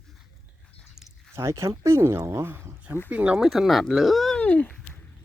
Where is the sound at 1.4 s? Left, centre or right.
Right.